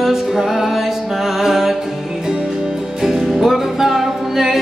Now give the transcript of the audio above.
Christ, my King. What a powerful name.